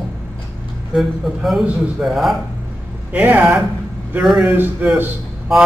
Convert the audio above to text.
that opposes that. And there is this